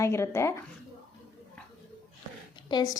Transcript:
ಚೆನ್ನಾಗಿರುತ್ತೆ ಟೇಸ್ಟ್.